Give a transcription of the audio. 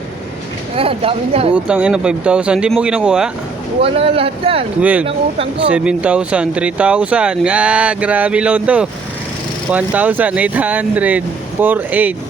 Ah, dami niya. Putang ina, 5,000. Hindi mo kinukuha? Kuha na nga lahat yan. 12, Ng utang ko. 7,000, 3,000. Ah, grabe loan to. 1,800, 4,800.